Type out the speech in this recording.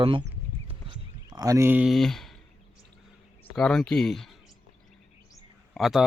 आणि कारण की आता.